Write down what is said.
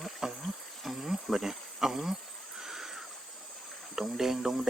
เอา เอา บัดนี้ เอา ดงแดง ดงแ